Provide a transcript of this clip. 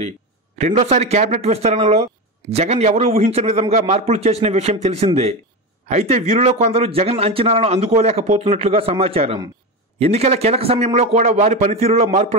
రెండోసారి కేబినెట్ విస్తరణలో జగన్ ఎవరూ ఊహించని విధంగా మార్పులు చేసిన విషయం తెలిసిందే. అయితే వీరిలో కొందరు జగన్ అంచనాలను అందుకోలేకపోతున్నట్లుగా సమాచారం. ఎన్నికల కీలక సమయంలో కూడా వారి పనితీరులో మార్పులు.